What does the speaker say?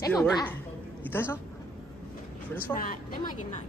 They gonna die. You think so? For this far? Nah, they might get knocked.